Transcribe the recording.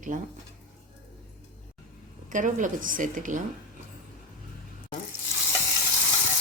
கருவேப்பிலை கொஞ்சம் சேர்த்துக்கலாம்.